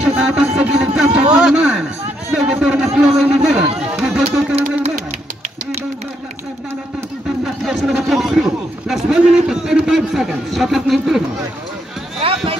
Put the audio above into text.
Atak sa gilid, jump shot na naman. Pero nakuha kay Rivera. Rivera kay Rivera. Rebound by Laksamana to Team Black jersey number 23. Last 1 minute and 35 seconds. Shot clock 19.